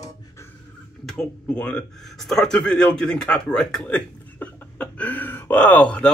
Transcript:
Don't want to start the video getting copyright claimed. Wow, that